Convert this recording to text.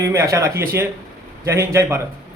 એવી અમે આશા રાખીએ છીએ. જય હિન્દ, જય ભારત.